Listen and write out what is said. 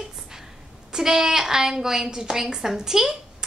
Today I'm going to drink some tea.